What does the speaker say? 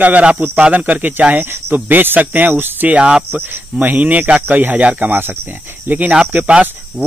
अगर आप उत्पादन करके चाहें तो बेच सकते हैं, उससे आप महीने का कई हजार कमा सकते हैं। लेकिन आपके पास वो